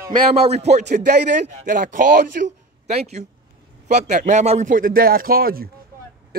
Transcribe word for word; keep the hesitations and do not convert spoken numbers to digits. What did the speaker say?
May I my report today then that I called you? Thank you. Fuck that. May I my report the day I called you?